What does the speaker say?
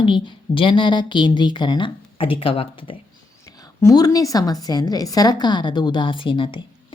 ಜನರ ಕೇಂದ್ರೀಕರಣ ಅಧಿಕವಾಗ್ತದೆ. ಮೂರನೇ ಸಮಸ್ಯೆ ಅಂದರೆ ಸರಕಾರದ ಉದಾಸೀನತೆ.